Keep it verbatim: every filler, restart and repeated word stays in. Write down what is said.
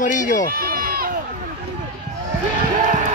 Amarillo.